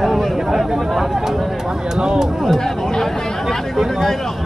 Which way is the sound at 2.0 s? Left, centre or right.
Right.